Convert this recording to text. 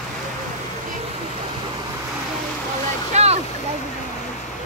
Poleciał.